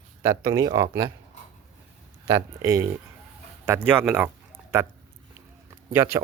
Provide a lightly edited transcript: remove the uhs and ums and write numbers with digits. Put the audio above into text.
ตัดตรงนี้ออกนะ ตัดยอดมันออก ตัด ยอดชะ